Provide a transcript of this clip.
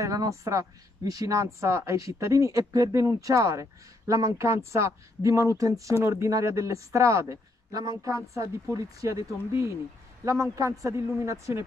La nostra vicinanza ai cittadini e per denunciare la mancanza di manutenzione ordinaria delle strade, la mancanza di pulizia dei tombini, la mancanza di illuminazione.